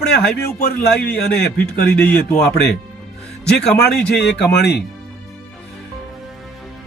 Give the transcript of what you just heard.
આપણે હાઈવે ઉપર લાવી અને ફિટ કરી દઈએ તો આપણે જે કમાણી છે એ કમાણી.